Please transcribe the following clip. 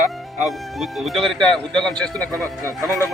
ఉద్యోగరీత్యా ఉద్యోగం చేస్తున్న క్రమంలో.